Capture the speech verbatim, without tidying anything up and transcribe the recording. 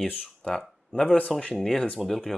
Isso, tá? Na versão chinesa desse modelo que eu já